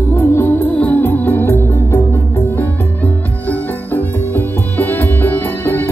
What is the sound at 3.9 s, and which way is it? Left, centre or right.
Music, left.